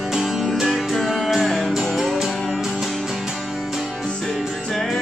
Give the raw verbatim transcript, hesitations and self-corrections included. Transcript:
Liquor and whores, cigarettes.